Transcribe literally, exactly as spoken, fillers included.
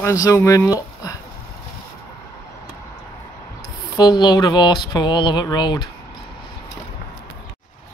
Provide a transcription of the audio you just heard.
And zoom in, look. Full load of horse poo all over the road.